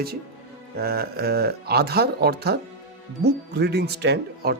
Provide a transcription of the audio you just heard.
আধার অর্থাৎ book reading stand.